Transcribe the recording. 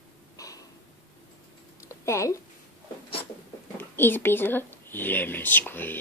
Vel. Easy peasy. Lemon squeeze.